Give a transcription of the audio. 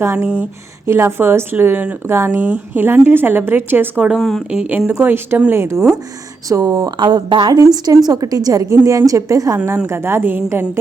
కానీ ఇలా ఫస్ట్లు కానీ ఇలాంటివి సెలబ్రేట్ చేసుకోవడం ఎందుకో ఇష్టం లేదు. సో ఆ బ్యాడ్ ఇన్సిడెంట్స్ ఒకటి జరిగింది అని చెప్పేసి అన్నాను కదా, అదేంటంటే.